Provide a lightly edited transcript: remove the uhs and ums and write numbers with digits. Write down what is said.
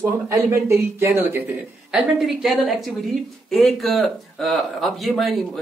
को हम alimentary canal कहते हैं। Elementary canal actually एक आप ये